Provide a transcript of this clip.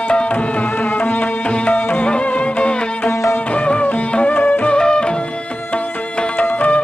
(no speech)